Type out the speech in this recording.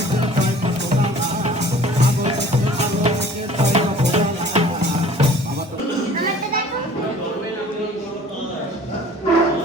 আমারটা দেখো।